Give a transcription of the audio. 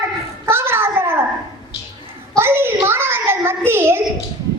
காமராஜர் அவர். பள்ளியில் மாணவர்கள் மத்தியில்.